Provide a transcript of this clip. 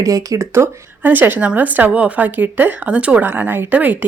റെഡിയാക്കി എടുത്തു. അതിനുശേഷം നമ്മൾ സ്റ്റവ് ഓഫാക്കിയിട്ട് അത് ചൂടാറാനായിട്ട് വെയിറ്റ്.